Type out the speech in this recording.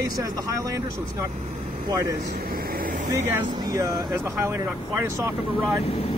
As the Highlander, so it's not quite as big as the Highlander, not quite as soft of a ride.